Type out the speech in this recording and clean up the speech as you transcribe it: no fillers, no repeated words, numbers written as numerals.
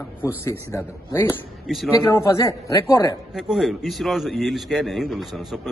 Você, cidadão, não é isso? E se o que nós vamos fazer? Recorrer. Recorrer. E se nós, e eles querem ainda, Luciano, só para